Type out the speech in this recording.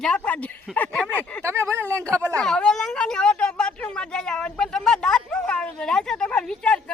ઝાપા. એમ નહીં, તમે ભલે લેંઘા પલાળો. હવે લંગાની, હવે તો બાથરૂમમાં જઈ આવવાનું, પણ તમારા દાંત બહુ આવે છે. રાતે તમારે વિચાર.